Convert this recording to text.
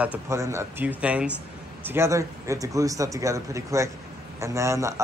Have to put in a few things together. We have to glue stuff together pretty quick, and then